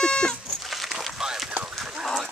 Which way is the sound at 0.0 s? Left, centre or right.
Centre.